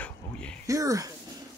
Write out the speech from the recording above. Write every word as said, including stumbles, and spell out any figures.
Oh, yeah. Here